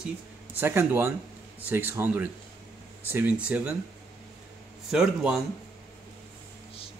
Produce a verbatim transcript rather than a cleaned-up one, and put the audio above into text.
Second one six hundred seventy-seven. Third one.